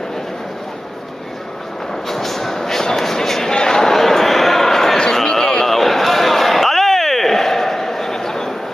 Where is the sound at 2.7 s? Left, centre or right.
Centre.